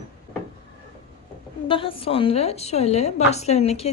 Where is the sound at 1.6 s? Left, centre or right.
Centre.